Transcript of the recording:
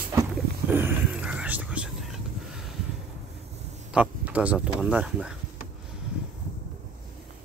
Багажды көрсөтөлүк. Таптаза, туугандар, мына.